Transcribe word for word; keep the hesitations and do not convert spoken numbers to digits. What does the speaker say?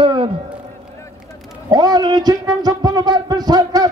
Ол үч жүз миң сом пулу бар, бир сарка.